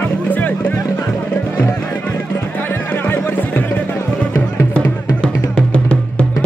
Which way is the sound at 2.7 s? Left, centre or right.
Left.